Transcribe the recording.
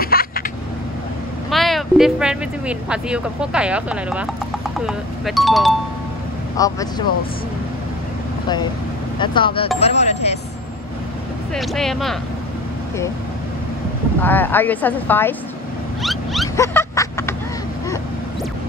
ไม่ different between ผัดซีอิ๊วกับคั่วไก่ก็คืออะไรรู้ปะคือ vegetable. All vegetables. Okay. That's all. What about the taste? Same same อ่ะ Okay. Alright, are you satisfied?